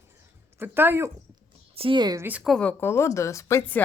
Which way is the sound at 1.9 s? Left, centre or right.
Right.